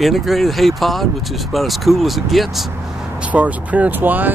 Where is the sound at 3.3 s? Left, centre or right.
Right.